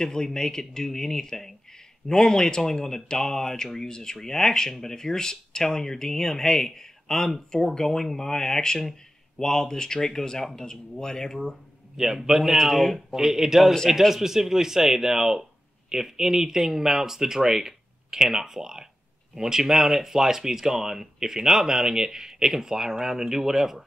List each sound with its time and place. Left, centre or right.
0.0 s speech: centre
12.0 s speech: centre
12.5 s speech: centre
13.1 s speech: centre